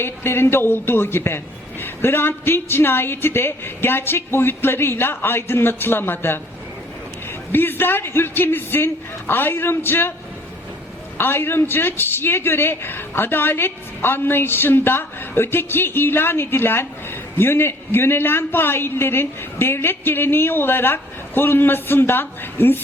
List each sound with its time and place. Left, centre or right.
0.0 s a man's voice: left
7.5 s a man's voice: left
11.2 s a man's voice: left